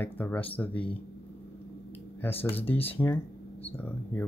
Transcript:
Like the rest of the SSDs here. So here.